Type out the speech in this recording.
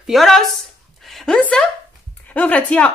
Fioros! Însă, în frăția